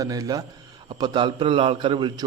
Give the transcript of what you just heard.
തന്നെ ഇല്ല. അപ്പോൾ താല്പര്യമുള്ള ആൾക്കാർ വിളിച്ചു.